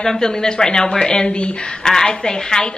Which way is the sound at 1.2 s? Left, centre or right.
Left.